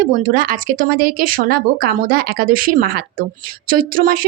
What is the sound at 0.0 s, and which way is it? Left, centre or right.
Speech, right.